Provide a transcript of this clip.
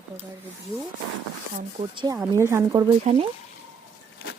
View, স্নান করছে, আমিও স্নান করবো এখানে।